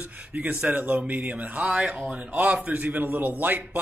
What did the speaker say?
You can set it low, medium, and high, on and off. There's even a little light button.